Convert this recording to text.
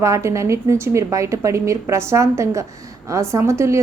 వాటినన్నిటి నుంచి మీరు బయటపడి మీరు ప్రశాంతంగా సమతుల్య.